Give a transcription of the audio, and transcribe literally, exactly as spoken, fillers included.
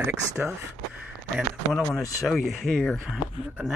Stuff. And what I want to show you here.